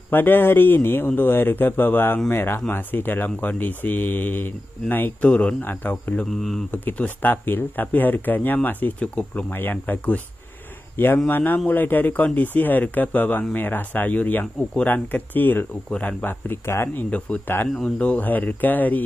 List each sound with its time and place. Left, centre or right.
0.1 s speech: left
5.3 s speech: centre
5.6 s speech: left
6.3 s speech: centre
6.7 s speech: left
11.2 s speech: left
16.3 s speech: left
16.9 s speech: left